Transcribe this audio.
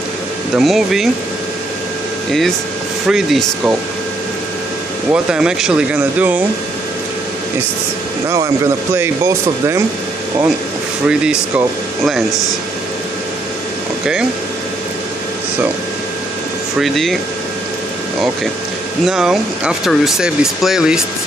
The movie is 3D scope. What I'm actually gonna do is now I'm gonna play both of them on 3D scope lens. Okay, so 3D. Okay, now after you save this playlist,